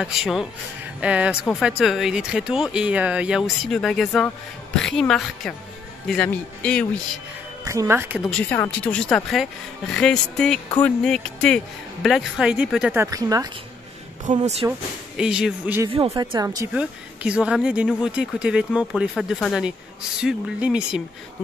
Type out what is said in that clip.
Action. Parce qu'en fait, il est très tôt et il y a aussi le magasin Primark, les amis. Et oui, Primark. Donc je vais faire un petit tour juste après. Restez connectés. Black Friday peut-être à Primark. Promotion. Et j'ai vu en fait un petit peu qu'ils ont ramené des nouveautés côté vêtements pour les fêtes de fin d'année. Sublimissime.